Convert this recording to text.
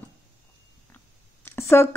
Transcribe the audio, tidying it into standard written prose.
Circle.